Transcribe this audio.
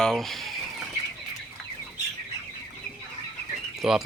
তো।